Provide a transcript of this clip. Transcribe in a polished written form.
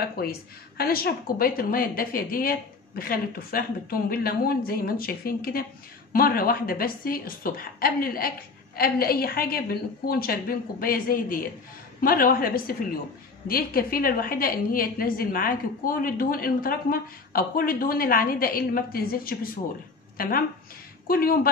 كويس. هنشرب كوباية المية الدافيه ديت بخل التفاح بالثوم بالليمون زي ما أنتم شايفين كده، مرة واحدة بس الصبح قبل الأكل، قبل اي حاجة بنكون شاربين كوباية زي ديت مرة واحدة بس في اليوم. دي الكفيله الوحيدة ان هي تنزل معاكي كل الدهون المتراكمة أو كل الدهون العنيده اللي ما بتنزلش بسهولة. تمام. كل يوم بقى.